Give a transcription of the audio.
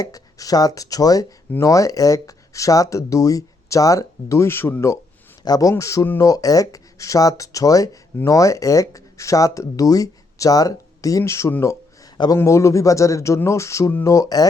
01769172420 এবং 01769172430 এবং মৌলভীবাজারের জন্য 01।